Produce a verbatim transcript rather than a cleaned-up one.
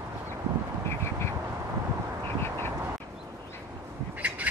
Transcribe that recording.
(no speech)